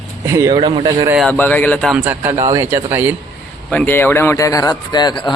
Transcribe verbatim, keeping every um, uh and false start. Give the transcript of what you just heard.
एवढा मोठा घर आहे, बघायला गेलं तर आमचा अख्खा गाव ह्याच्यात राहील. पण त्या एवढ्या मोठ्या घरात काय.